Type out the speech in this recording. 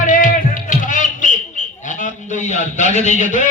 Andaiyar தகதிகதோ.